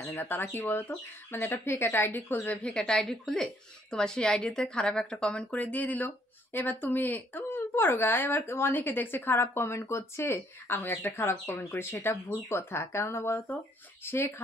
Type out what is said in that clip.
জানে না। তারা কি বলতো, মানে একটা ফেক একটা আইডি খুলবে, ফেক একটা আইডি খুলে তোমার সেই আইডিতে খারাপ একটা কমেন্ট করে দিয়ে দিল। এবার তুমি পড়োগা, এবার অনেকে দেখছে খারাপ কমেন্ট করছে, আমি একটা খারাপ কমেন্ট করি, সেটা ভুল কথা। কেননা বলতো, সে।